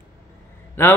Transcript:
Now,